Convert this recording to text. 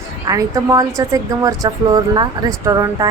आणि इथं मॉलच्याच एकदम वरच्या फ्लोअरला रेस्टॉरंट आहे.